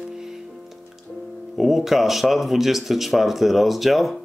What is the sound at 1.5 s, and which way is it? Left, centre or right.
Speech, centre.